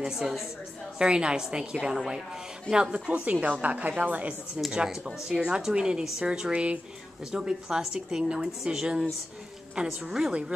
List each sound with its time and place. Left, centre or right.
0.0 s speech: centre
0.9 s speech: centre
2.7 s a woman's voice: right
4.7 s speech: centre
10.0 s a woman's voice: centre